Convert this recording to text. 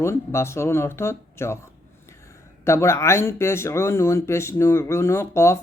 বাসরুন অর্থ চোখ। তারপর আইন পেশ উ, নুন পেশ নু, উনু, কফ।